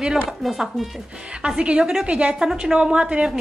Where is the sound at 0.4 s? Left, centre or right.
Centre.